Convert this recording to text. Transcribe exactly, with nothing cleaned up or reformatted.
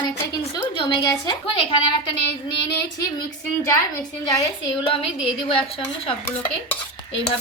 অনেকটা কিন্তু জমে গেছে। এখন এখানে আমি একটা নিয়ে নিয়েছি mixing jar. Mixing জারে সেগুলো আমি দিয়ে দিব একসঙ্গে সবগুলোকে এইভাবে।